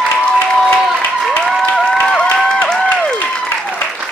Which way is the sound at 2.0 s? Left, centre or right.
Left.